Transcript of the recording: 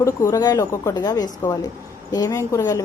ఇప్పుడు కూరగాయలు ఒక్కొక్కటిగా వేసుకోవాలి. ఏమేం కూరగాయలు?